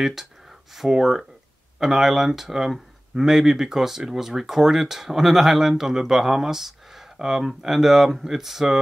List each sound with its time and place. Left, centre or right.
0.0 s speech: centre